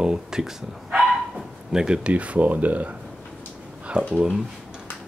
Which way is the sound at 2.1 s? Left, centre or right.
Right.